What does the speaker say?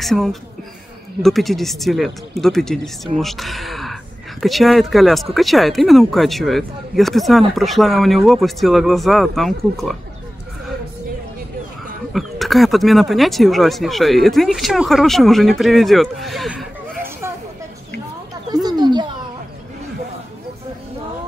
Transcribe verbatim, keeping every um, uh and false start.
Максимум до пятидесяти лет, до пятидесяти, может. Качает коляску, качает, именно укачивает. Я специально прошла мимо него, опустила глаза, а там кукла. Такая подмена понятий ужаснейшая. Это ни к чему хорошему уже не приведет.